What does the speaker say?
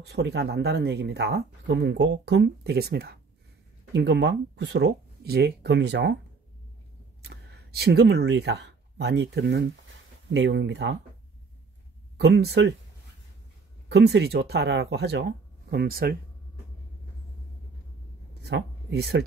소리가 난다는 얘기입니다. 금운고 금 되겠습니다. 임금왕 구수록 이제 금이죠. 신금을 울리다 많이 듣는 내용입니다. 금설, 금설이 좋다라고 하죠. 금설. 그래서 이 설.